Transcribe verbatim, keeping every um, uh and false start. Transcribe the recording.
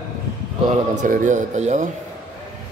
Toda la cancelería detallada.